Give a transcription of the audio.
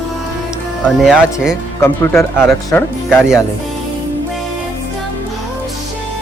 અને આ છે કમ્પ્યુટર આરક્ષણ કાર્યાલય.